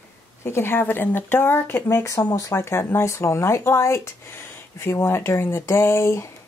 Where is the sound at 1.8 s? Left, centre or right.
Left.